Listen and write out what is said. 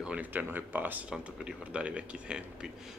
Con il treno che passa, tanto per ricordare i vecchi tempi.